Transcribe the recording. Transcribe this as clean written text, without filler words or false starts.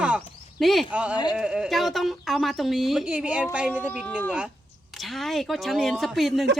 นี่ เออเออเออเออ เจ้าต้องเอามาตรงนี้ เมื่อกี้พี่แอนไปมี speed 1เหรอ ใช่ก็ฉันเห็น speed 1